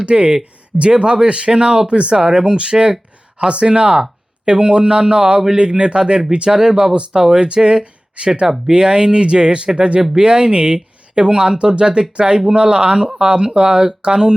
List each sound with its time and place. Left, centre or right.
0.0 s speech: right
6.5 s speech: right
10.0 s speech: right